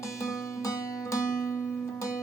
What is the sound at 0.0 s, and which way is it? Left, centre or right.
Music, left.